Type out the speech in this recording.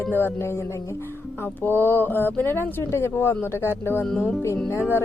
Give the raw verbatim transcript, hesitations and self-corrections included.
എന്ന് പറഞ്ഞു കഴിഞ്ഞിട്ടുണ്ടെങ്കിൽ. അപ്പോൾ പിന്നെ ഒരു അഞ്ച് മിനിറ്റ് കഴിഞ്ഞപ്പോൾ വന്നിട്ട് കറണ്ട് വന്നു. പിന്നെ എന്താ.